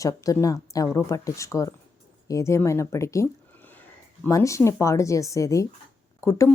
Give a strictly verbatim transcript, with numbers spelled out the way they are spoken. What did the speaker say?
చెప్తున్నా ఎవరూ పట్టించుకోరు. ఏదేమైనప్పటికీ మనిషిని పాడు చేసేది కుటుంబం.